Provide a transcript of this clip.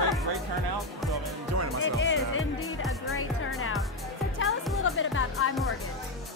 Great turnout. So I'm enjoying myself. It is indeed a great turnout. So tell us a little bit about iMortgage.